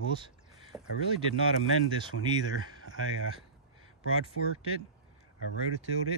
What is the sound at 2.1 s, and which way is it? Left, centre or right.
Speech, left.